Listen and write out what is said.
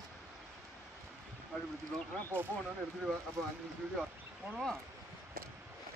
அப்படி பிடிச்சிடும். ஆனால் போகணும்னு எடுத்துட்டு அப்போ 5 நிமிஷம் போடுவான்.